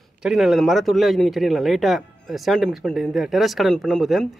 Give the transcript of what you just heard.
செடி நல்லா இந்த மரத்துள்ளே நீங்கள் செடி நல்லா லைட்டாக சேண்டு மிக்ஸ் பண்ணிட்டு இந்த டெரஸ் கார்டன் பண்ணும்போது.